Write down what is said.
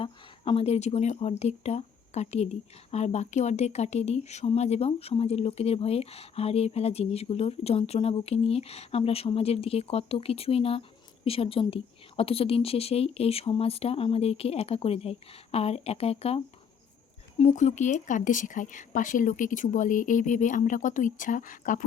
আমাদের জীবনের অর্ধেকটা কাটিয়ে দিই, আর বাকি অর্ধেক কাটিয়ে দিই সমাজ এবং সমাজের লোকেদের ভয়ে হারিয়ে ফেলা জিনিসগুলোর যন্ত্রণা বুকে নিয়ে। আমরা সমাজের দিকে কত কিছুই না বিসর্জন দিই, অথচ দিন শেষেই এই সমাজটা আমাদেরকে একা করে দেয় আর একা একা মুখ লুকিয়ে কাঁদতে শেখায়। পাশের লোকে কিছু বলে এই ভেবে আমরা কত ইচ্ছা।